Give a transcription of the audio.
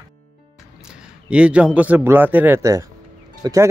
ये जो हमको सिर्फ बुलाते रहते हैं, तो क्या।